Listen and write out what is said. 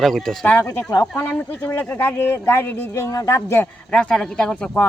তারা কইতাছে। তারা কইতেছে। ওখানে আমি কইছি বলে গাড়ি গাড়ি দিয়ে ডাব দে, রাস্তাটা কিতা করছে।